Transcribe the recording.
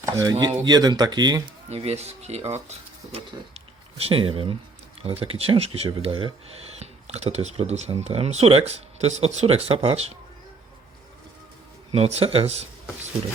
Jeden taki. Niebieski od... Kogo to jest? Właśnie nie wiem, ale taki ciężki się wydaje. Kto to jest producentem? Surex. To jest od Surexa, patrz. No CS. Surex.